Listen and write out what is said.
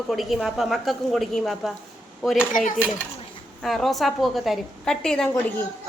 കൊടുക്കും വാപ്പ, മക്കൾക്കും കൊടുക്കും വാപ്പ. ഒരേ പ്ലേറ്റിൽ. ആ റോസാപ്പൂവൊക്കെ തരും. കട്ട് ചെയ്താൽ കൊടുക്കും.